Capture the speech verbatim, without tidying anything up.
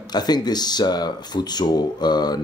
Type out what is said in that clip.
I think this uh, Futsal uh,